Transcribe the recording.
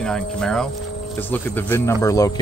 Camaro is look at the VIN number located.